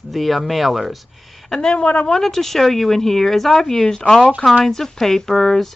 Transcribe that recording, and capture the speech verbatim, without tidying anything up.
the, uh, mailers. And then what I wanted to show you in here is I've used all kinds of papers.